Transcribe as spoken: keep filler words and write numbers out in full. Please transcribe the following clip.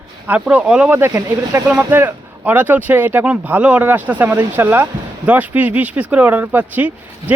আর পুরো all over দেখেন, এগুলো একটা আপনার অর্ডার চলছে, এটা কোনো ভালো অর্ডার আসতেছে আমাদের ইনশাল্লাহ। দশ পিস বিশ পিস করে অর্ডার পাচ্ছি। যে।